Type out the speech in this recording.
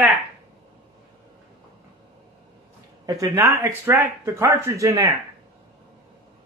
That. It did not extract the cartridge in there.